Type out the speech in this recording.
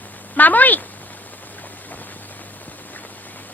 മാമോയ്.